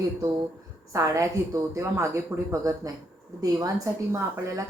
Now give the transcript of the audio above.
घेतो, साड्या घेतो तेव्हा मागे पुढे बघत नाही. देवांसाठी मग आपल्याला.